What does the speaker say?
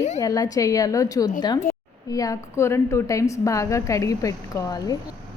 ఎలా చేయాలో చూద్దాం. ఈ ఆకుకూరను 2 టైమ్స్ బాగా కడిగి పెట్టుకోవాలి.